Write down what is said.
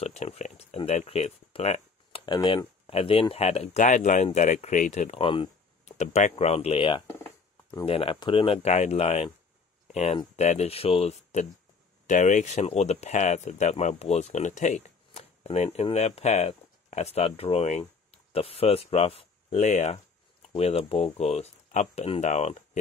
or 10 frames, and that creates the plan. And then I then had a guideline that I created on the background layer, and then I put in a guideline, and that it shows the direction or the path that my ball is going to take. And then in that path, I start drawing the first rough layer where the ball goes up and down.